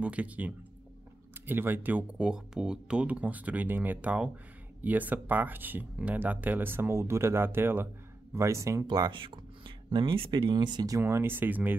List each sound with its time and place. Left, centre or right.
0.0 s speech: centre
2.2 s speech: centre; by 7.9 s right
8.4 s speech: right
8.8 s speech: right
10.9 s speech: right